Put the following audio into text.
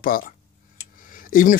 But even if